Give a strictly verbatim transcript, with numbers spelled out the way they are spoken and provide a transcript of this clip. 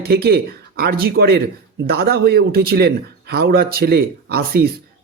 থেকে আরজিকরের দাদা হয়ে উঠেছিলেন হাওড়ার ছেলে আশিস।